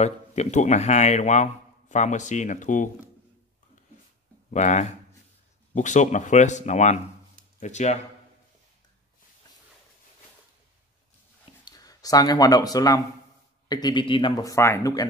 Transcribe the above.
Tiệm thuốc là 2 đúng không? Pharmacy là 2 và bookshop là first là 1. Được chưa? Sang cái hoạt động số 5, activity number 5, look and